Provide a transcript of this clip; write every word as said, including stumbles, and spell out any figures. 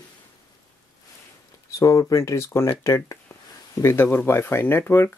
So our printer is connected with our Wi-Fi network.